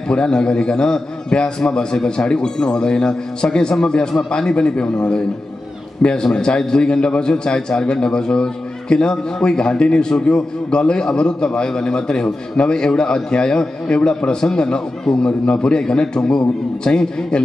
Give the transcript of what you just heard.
पुरा नगरिकन ब्यासमा बसे पछाडि उठ्नु हुँदैन। सकेसम्म ब्यासमा पानी पनि पिउनु हुँदैन। ब्यासमा चाहे 2 घन्टा बस्यो चाहे 4 घन्टा बसोस्, किन उही घाँटी नै सुक्यो, गलै अवरुद्ध भयो भने मात्रै हो। नभए एउटा अध्याय एउटा प्रसङ्ग नपुर्याइकन टुङ्गो चाहिँ।